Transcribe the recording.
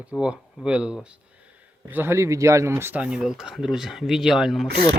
Його вилилось. Взагалі в ідеальному стані вилка, друзі. В ідеальному. Тут от.